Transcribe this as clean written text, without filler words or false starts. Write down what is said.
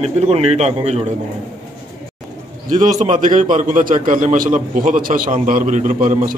बिल्कुल नीट आंखों के जोड़े दोनों। जी दोस्तों, मादे का भी पर कुंदा चेक कर ले, माशाल्लाह बहुत अच्छा शानदार ब्रीडर पर है। माशाल्लाह।